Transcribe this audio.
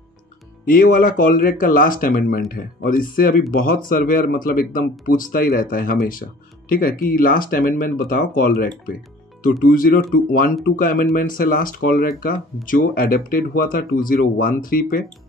ये वाला कॉलरेग का लास्ट अमेंडमेंट है और इससे अभी बहुत सर्वेयर मतलब एकदम पूछता ही रहता है हमेशा, ठीक है, कि लास्ट अमेंडमेंट बताओ कॉलरेग पे। तो 2012 का अमेंडमेंट है लास्ट कॉलरेग का, जो एडेप्टेड हुआ था 2013 पे।